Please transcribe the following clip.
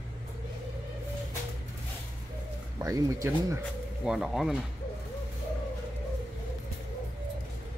79 nè, hoa đỏ nữa nè.